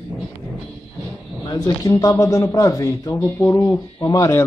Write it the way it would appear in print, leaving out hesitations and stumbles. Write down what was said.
Mas aqui não tava dando pra ver, então vou pôr o amarelo.